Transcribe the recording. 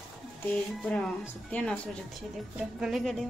ते पूरा सत्यानाश हो जाथे, देख पूरा गले गले।